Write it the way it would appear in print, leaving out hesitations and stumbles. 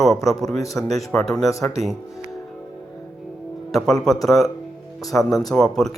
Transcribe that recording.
वापरापूर्वी संदेश पाठवण्यासाठी टपालपत्र साधनांचा वापर.